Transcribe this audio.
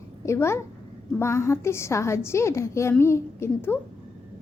এবার বাঁ হাতের সাহায্যে এটাকে আমি কিন্তু